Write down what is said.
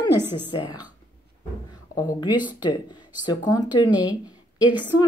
Nécessaire. Auguste se contenait, il.